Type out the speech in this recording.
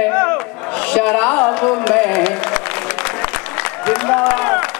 शराब में। जिंदाबाद।